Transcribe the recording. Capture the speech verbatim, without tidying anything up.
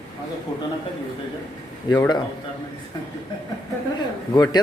माझा फोटो नका घेऊ त्याच्यात. एवढा अवतार नाही. गोट्यात.